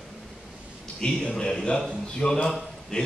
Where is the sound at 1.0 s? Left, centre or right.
Centre.